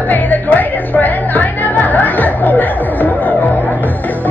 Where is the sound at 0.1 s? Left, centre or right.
Left.